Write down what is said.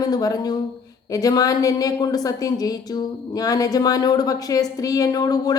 പറഞ്ഞു. യജമാനൻ എന്നെക്കൊണ്ട് സത്യം ചെയ്യിച്ചു. ഞാൻ യജമാനോട്, പക്ഷേ സ്ത്രീ എന്നോടുകൂടെ.